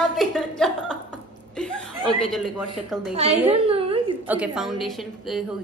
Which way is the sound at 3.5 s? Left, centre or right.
Centre.